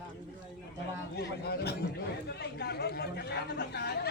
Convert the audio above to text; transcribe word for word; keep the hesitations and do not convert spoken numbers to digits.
แต่ว่า